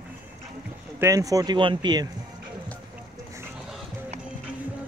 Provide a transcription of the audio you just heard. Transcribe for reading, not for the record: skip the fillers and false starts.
10:41 p.m.